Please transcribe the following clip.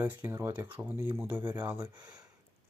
Єврейський народ, якщо вони йому довіряли.